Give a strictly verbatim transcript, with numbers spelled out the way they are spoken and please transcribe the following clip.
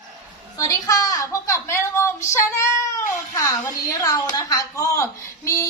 สวัสดีค่ะ พบกับแม่น้องอม Channel ค่ะ วันนี้เรานะคะก็มี